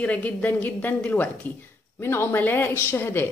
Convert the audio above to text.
جدا جدا دلوقتي من عملاء الشهادات.